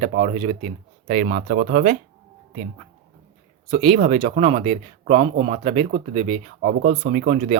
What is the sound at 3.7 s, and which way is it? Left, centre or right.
Speech, right.